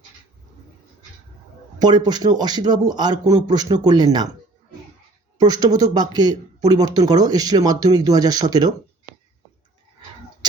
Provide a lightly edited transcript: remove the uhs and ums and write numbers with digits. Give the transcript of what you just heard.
পরের প্রশ্ন, অসিতবাবু আর কোনো প্রশ্ন করলেন না, প্রশ্নবোধক বাক্যে পরিবর্তন করো। এসেছিল মাধ্যমিক 2017।